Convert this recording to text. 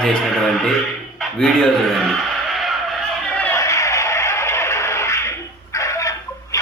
చేసినటువంటి వీడియో చూడండి.